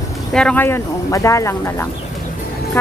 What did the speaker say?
Pero ngayon, oh, madalang na lang.